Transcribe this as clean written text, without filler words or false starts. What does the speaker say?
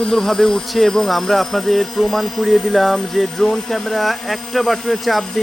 সুন্দরভাবে উঠছে এবং আমরা আপনাদের প্রমাণ করিয়ে দিলাম যে ড্রোন ক্যামেরা একটা বাটনে চাপ দিয়ে।